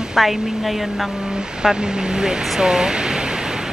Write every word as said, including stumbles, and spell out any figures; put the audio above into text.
Timing ngayon ng pamimingwit. So,